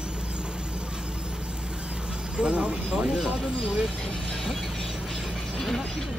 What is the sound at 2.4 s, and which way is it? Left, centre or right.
Speech, right.